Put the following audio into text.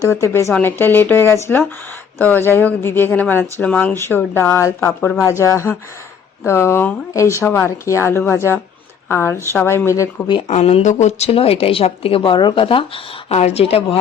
করতে বেশ অনেকটাই লেট হয়ে গেছিলো। তো যাই হোক, দিদি এখানে বানাচ্ছিল মাংস, ডাল, পাঁপড় ভাজা, তো এইসব আর কি, আলু ভাজা। আর সবাই মিলে খুবই আনন্দ করছিল, এটাই সব থেকে বড় কথা। আর যেটা ভয়।